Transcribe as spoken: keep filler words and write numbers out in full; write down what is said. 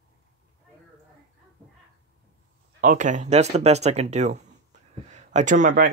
Okay, that's the best I can do. I turn my brightness.